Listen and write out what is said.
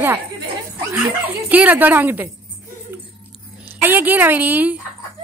கீழே தொட அங்கிட்டு. ஐயா கீழே வைடி.